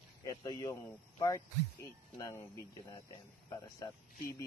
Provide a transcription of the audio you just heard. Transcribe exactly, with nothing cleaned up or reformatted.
Ito yung part eight ng video natin para sa P B.